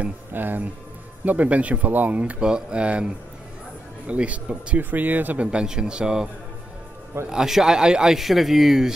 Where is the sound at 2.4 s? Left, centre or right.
Centre; by 5.4 s right.